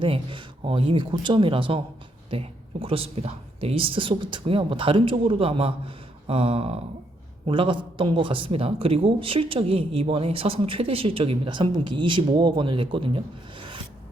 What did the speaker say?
이미 고점이라서 네, 좀 그렇습니다. 네, 이스트소프트고요. 뭐 다른 쪽으로도 아마 올라갔던 것 같습니다. 그리고 실적이 이번에 사상 최대 실적입니다. 3분기 25억 원을 냈거든요.